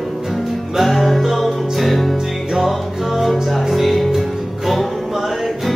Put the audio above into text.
แม้ต้องเจ็บที่ยอมเข้าใจ คงไม่